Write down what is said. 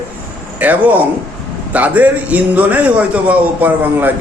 এবং তাদের ইন্ধনেই হয়তোবা ওপার বাংলায়।